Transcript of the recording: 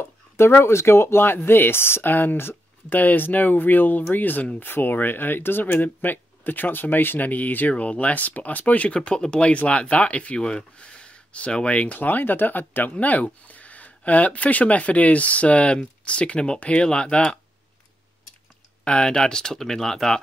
The rotors go up like this, and there's no real reason for it. It doesn't really make the transformation any easier or less, but I suppose you could put the blades like that if you were so way inclined. I don't know. Official method is sticking them up here like that, and I just took them in like that.